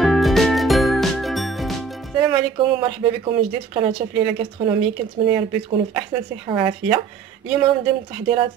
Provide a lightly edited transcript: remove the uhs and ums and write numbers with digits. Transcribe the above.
السلام عليكم ومرحبا بكم من جديد في قناة شيف ليلى gastronomie. كنتمنى يا ربي تكونوا في أحسن صحة وعافيه. اليوم من ضمن التحضيرات.